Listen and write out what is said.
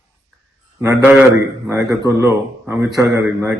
నడ్డా గారి నాయకత్వంలో, అమిత్ షా గారి నాయకత్వంలో.